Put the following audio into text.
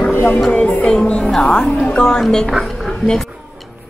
ยองเจเซมินเหรอ ก็ next.